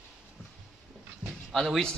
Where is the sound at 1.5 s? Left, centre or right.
Centre.